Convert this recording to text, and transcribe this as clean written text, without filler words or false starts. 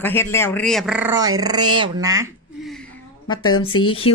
ก็เฮ็ดแล้วเรียบร้อยแล้วนะ มาเติมสีคิ้ว